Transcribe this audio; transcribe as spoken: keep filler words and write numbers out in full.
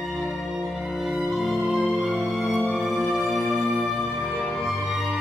(no speech)